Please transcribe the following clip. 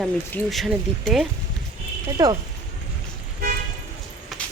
আমি টিউশনে দিতে, তাই তো।